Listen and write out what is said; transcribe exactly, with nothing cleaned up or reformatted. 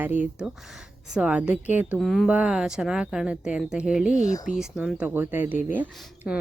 ಇತ್ತು. ಸೊ ಅದಕ್ಕೆ ತುಂಬ ಚೆನ್ನಾಗಿ ಕಾಣುತ್ತೆ ಅಂತ ಹೇಳಿ ಈ ಪೀಸ್ನೊಂದು ತೊಗೋತಾ ಇದ್ದೀವಿ.